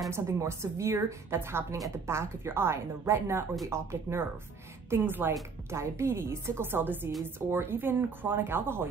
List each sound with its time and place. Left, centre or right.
0.1 s a woman's voice: right